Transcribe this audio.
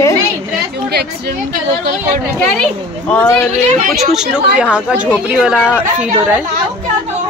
और कुछ कुछ लुक यहाँ का झोपड़ी वाला फील हो रहा है।